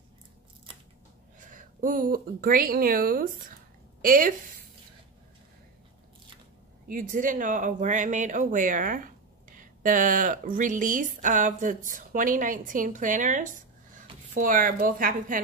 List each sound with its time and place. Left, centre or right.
1.4 s speech: right
6.9 s speech: right